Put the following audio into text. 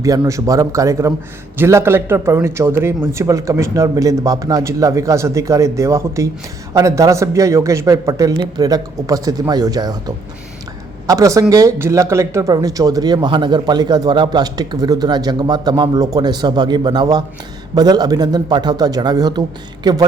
અભિયાનનો શુભારંભ કાર્યક્રમ જિલ્લા collector Pravin Chaudhary, municipal commissioner Milind Bapna, જિલ્લા વિકાસ અધિકારી દેવાહુતિ અને ધારાસભ્ય યોગેશભાઈ પટેલની પ્રેરક ઉપસ્થિતિમાં યોજાયો હતો. આ પ્રસંગે જિલ્લા કલેક્ટર પ્રવીણ ચૌધરીએ મહાનગરપાલિકા દ્વારા પ્લાસ્ટિક વિરુદ્ધના જંગમાં તમામ લોકોને સહભાગી બનાવવા બદલ અભિનંદન પાઠવતા જણાવ્યું હતું કે.